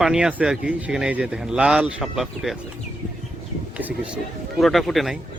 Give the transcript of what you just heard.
পানি আছে আর কি, সেখানে এই যে দেখেন লাল শাপলা ফুটে আছে, কিছু কিছু, পুরোটা ফুটে নাই।